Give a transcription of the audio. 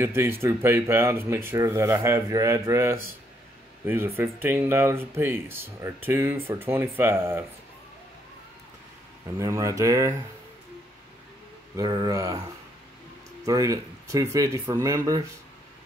Get these through PayPal. Just make sure that I have your address. These are $15 a piece, or 2 for $25. And them right there, they're $250 for members.